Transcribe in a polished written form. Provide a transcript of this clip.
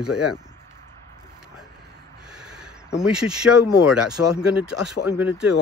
Like that. And we should show more of that. So that's what I'm gonna do.